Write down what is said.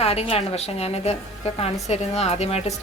കാര്യങ്ങളാണ്. പക്ഷേ ഞാനിത് ഒക്കെ കാണിച്ചു തരുന്നത് ആദ്യമായിട്ട്.